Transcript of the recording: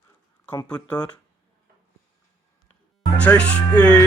Komputer. Cześć.